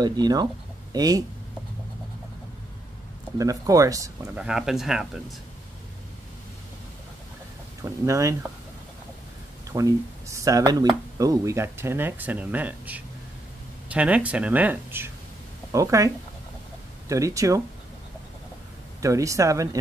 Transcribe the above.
You know? 8. And then, of course, whatever happens, happens. 29. 27. We got 10x and a match. 10x and a match. Okay. 32. 37.